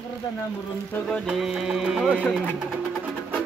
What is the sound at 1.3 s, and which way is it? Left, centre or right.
Music, centre.